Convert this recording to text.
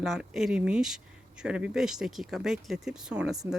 Erimiş. Şöyle bir 5 dakika bekletip sonrasında